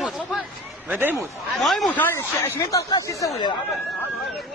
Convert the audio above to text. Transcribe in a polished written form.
ما يموت، ما يموت. هاي 20 طلقه شو يسوي له؟